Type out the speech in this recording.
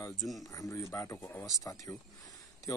जुन हाम्रो यो बाटोको अवस्था थियो, त्यो।